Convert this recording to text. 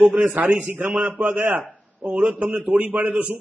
કોકને સારી શિખામણ આપવા ગયા, ઓલો તમને તોડી પાડે તો શું?